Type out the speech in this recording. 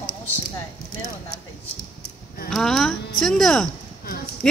恐龙时代没有南北极。啊，真的。